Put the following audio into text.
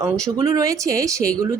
অংশগুলো রয়েছে সেগুলো।